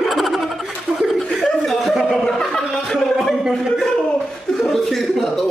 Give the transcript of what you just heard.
Ba't kayo natatawa?